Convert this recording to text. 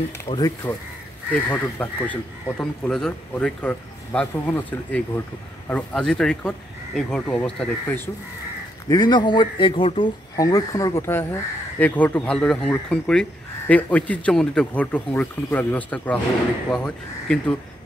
অধ্যক্ষ এই ঘৰটোত বাস কৰিছিল। কটন কলেজৰ অধ্যক্ষৰ বাসভৱন আছিল এই ঘৰটো। আৰু আজিৰ তাৰিখত এই ঘৰটোৰ অৱস্থা দেখুৱাইছোঁ। বিভিন্ন সময়ত এই ঘৰটো সংৰক্ষণৰ কথা আহে। এই ঘৰটো ভালদৰে সংৰক্ষণ কৰি এই ঐতিহ্যমণ্ডিত ঘৰটো সংৰক্ষণ কৰাৰ ব্যৱস্থা কৰা হ'ব বুলি কোৱা হয়, কিন্তু।